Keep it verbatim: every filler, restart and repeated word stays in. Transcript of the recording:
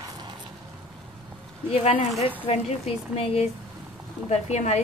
ये one hundred twenty rupees में ये बर्फ़ी हमारी।